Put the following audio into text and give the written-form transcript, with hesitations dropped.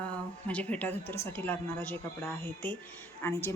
म्हणजे फेटा धोतरसाठी लागणारा जे कपडा आहे ते आणि जे.